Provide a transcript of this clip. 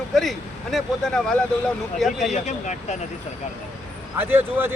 કરી અને પોતાના વાલા દવલા નોકરી આપી રહ્યા છે. કેમ ગાંઠતા નથી સરકારને? આજે જોવા જઈએ.